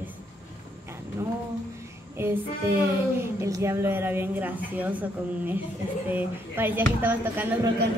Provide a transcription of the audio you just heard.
Ya no. El diablo era bien gracioso con parecía que estabas tocando rock and